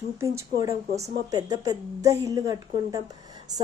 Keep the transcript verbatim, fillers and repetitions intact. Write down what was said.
చూపించుకోవడం కోసమో పెద్ద పెద్ద ఇల్లు కట్టుకుంటాం.